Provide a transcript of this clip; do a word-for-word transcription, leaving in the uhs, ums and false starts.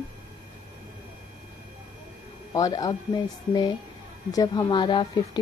और अब मैं इसमें जब हमारा पचास।